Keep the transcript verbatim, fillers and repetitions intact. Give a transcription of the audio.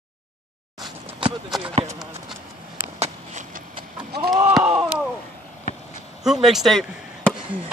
Put the video camera on. Oh! Hoop mixtape.